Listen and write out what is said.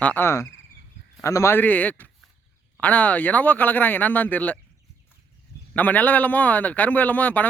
அந்த மாதிரி. ஆனால் என்னவோ கலக்குறாங்க, என்னன்னு தான் தெரில. நம்ம நெல்ல வெல்லமோ அந்த கரும்பு வெல்லமோ பனை.